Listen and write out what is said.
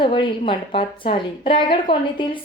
जवळील मंडपात झाली. रायगड कॉलनीतील.